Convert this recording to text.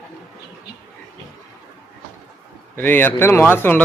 రే, ఎత్తైన మోసం ఉండదు.